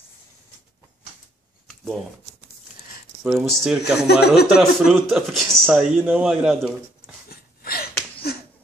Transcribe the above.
Bom, vamos ter que arrumar outra fruta porque isso aí não agradou.